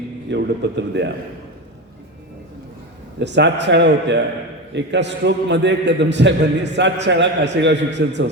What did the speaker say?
एवढं पत्र द्या. त्या 7 शाळा होत्या, एका स्ट्रोकमध्ये कदम साहेबांनी 7 शाळा कासेगाव शिक्षण संस्था.